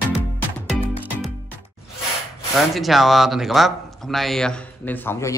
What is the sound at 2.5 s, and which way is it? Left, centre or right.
A man's voice, centre.